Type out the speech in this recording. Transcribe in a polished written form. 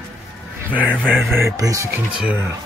Very, very, very basic interior.